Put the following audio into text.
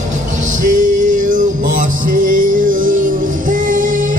Siêu bò siêu.